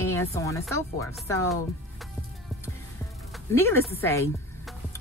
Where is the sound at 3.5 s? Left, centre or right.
Centre.